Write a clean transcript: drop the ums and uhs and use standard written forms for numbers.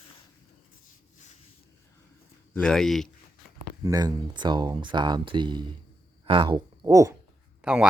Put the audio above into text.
เหลืออีก หนึ่ง สอง สาม สี่ ห้า หก โอ้ ทั้งวัน